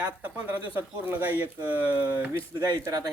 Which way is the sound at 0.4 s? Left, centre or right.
Right.